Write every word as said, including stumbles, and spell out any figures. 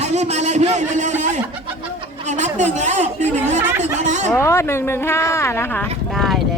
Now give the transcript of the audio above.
รีบมาเลยพี่เร็วๆเลย เอานับหนึ่งแล้วหนึ่งหนึ่งห้านับหนึ่งแล้วนะ โอ้หนึ่งหนึ่งห้านะคะ ได้แล้